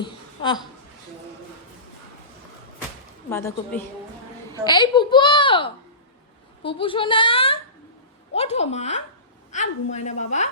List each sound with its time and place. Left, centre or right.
0.0 s speech: centre
3.2 s a woman's voice: centre